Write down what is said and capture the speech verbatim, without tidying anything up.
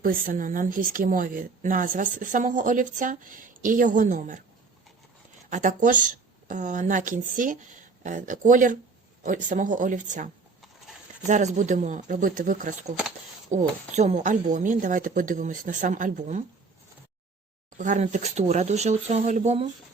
Написано на англійській мові назва самого олівця і його номер. А також на кінці колір самого олівця. Зараз будемо робити викраску у цьому альбомі. Давайте подивимось на сам альбом. Гарна текстура дуже у цього альбому.